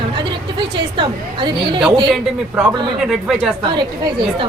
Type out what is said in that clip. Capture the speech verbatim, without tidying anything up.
అది రెక్టిఫై చేస్తాము. అది మీ డౌట్ ఏంటి, మీ ప్రాబ్లం ఏంటి, రెక్టిఫై చేస్తాం. రెక్టిఫై చేస్తాం.